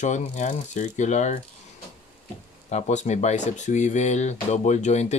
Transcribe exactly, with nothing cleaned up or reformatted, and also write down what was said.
Yan, circular. Tapos may bicep swivel, double jointed.